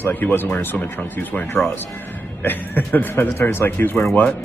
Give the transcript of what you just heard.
Like, he wasn't wearing swimming trunks, he was wearing drawers. And the defense attorney's like, he was wearing what?